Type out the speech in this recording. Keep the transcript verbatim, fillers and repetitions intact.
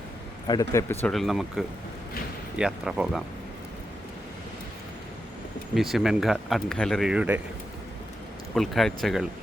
അടുത്ത എപ്പിസോഡിൽ നമുക്ക് യാത്ര പോകാം. Museum and art ഗാലറിയുടെ ഉൾക്കാഴ്ചകൾ.